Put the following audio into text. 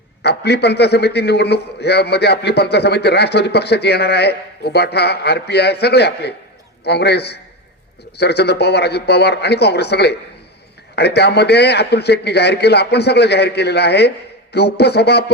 आपली पंचायत समिती निवडणूक ह्यामध्ये आपली पंचायत समिती राष्ट्रवादी पक्षाची येणार आहे. उबाठा, RPI सगळे आपले, काँग्रेस, शरदचंद्र पवार, अजित पवार आणि काँग्रेस सगळे. आणि त्यामध्ये अतुल शेटनी जाहीर केलं, आपण सगळं जाहीर केलेलं आहे की उपसभापती.